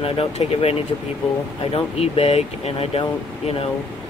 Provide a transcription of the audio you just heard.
I don't take advantage of people. I don't e-beg, and I don't, you know,